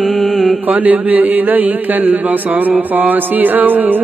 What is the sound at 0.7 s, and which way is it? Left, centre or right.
A man's voice, right.